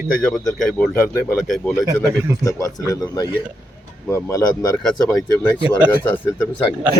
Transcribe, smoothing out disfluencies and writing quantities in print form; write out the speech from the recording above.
त्याच्याबद्दल काही बोलणार नाही, मला काही बोलायचं नाही. मी पुस्तक वाचलेलं नाहीये. मला नरकाचं माहिती नाही, स्वर्गाचं असेल तर मी सांगेन.